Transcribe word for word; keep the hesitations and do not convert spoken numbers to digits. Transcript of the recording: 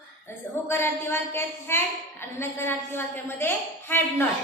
होकारार्थी वाक्यात हॅड आणि नकारार्थी वाक्यामध्ये हॅड not.